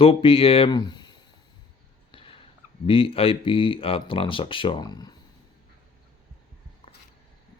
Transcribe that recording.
2 p.m. VIP transaction.